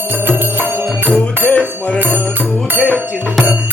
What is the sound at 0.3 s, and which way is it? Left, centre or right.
Music, right.